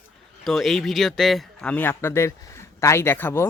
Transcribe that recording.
তো এই ভিডিওতে আমি আপনাদের তাই দেখাবো।